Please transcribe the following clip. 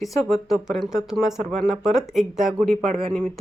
सोबत. तोपर्यंत तुम्हा सर्वांना परत एकदा गुढीपाडव्यानिमित्त.